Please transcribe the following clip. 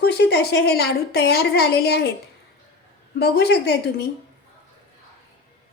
खुशीत असे हे लाडू तयार झालेले आहेत, बघू शकताय तुम्ही.